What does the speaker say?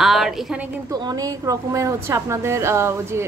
আর এখানে কিন্তু অনেক রকমের হচ্ছে আপনাদের যে